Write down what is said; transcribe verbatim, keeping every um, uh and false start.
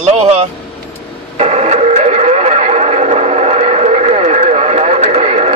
Aloha.